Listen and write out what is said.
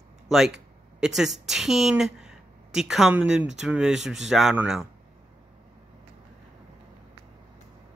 Like, it says teen decom... I don't know.